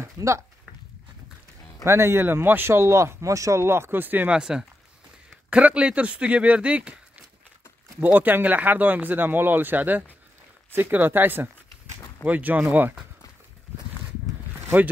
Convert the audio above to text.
Bunda mana yelin, mashalloh, mashalloh, ko'z tegmasin. 40 litr sutiga berdik. Bu akamgilar har doim bizdan mol olishadi. Sekinroq Tayson. Voy jonivor. Voy.